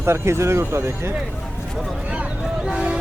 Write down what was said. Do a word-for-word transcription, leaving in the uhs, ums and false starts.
তার খেজুরের গুড়টা দেখে।